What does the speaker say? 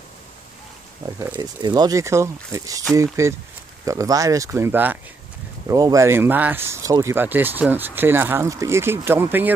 It's illogical, it's stupid. We've got the virus coming back. We're all wearing masks, told to keep our distance, clean our hands, but you keep dumping your